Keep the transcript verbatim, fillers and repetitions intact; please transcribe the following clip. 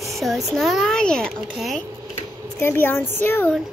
So it's not on yet, okay? It's gonna be on soon.